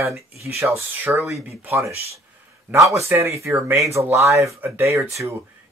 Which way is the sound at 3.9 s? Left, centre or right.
Right.